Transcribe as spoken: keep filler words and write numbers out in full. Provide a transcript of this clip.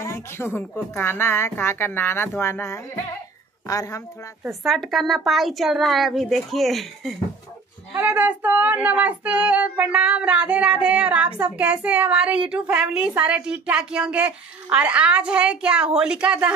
है कि उनको खाना है, खा कर नहाना धोना है और हम थोड़ा तो शर्ट का नपाई चल रहा है अभी देखिए। हेलो दोस्तों, नमस्ते, प्रणाम, राधे राधे। और आप सब कैसे हैं? हमारे यूट्यूब फैमिली सारे ठीक ठाक ही होंगे। और आज है क्या, होलिका दहन।